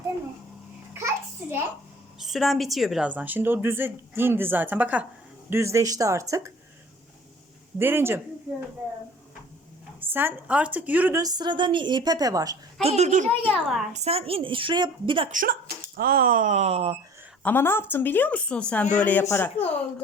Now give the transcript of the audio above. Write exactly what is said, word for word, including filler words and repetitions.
Değil mi? Kaç süre? Süren bitiyor birazdan. Şimdi o düze indi zaten. Bak ha, düzleşti artık. Derincim, sen artık yürüdün. Sırada Ni- Pepe var. Dur Hayır, dur dur. Niloya var. Sen in şuraya bir dakika şuna. Aa, ama ne yaptın biliyor musun sen böyle yaparak? Yanlışlıkla oldu.